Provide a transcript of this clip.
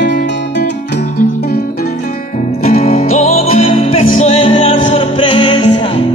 Todo empezó en la sorpresa.